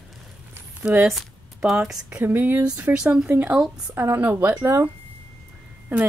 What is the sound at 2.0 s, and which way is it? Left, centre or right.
Speech, right.